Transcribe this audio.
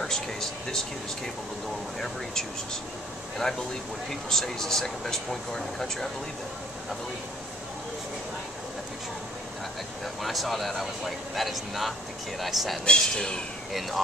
Case, this kid is capable of doing whatever he chooses. And I believe when people say he's the second best point guard in the country, I believe that. I believe it. That picture, when I saw that, I was like, that is not the kid I sat next to in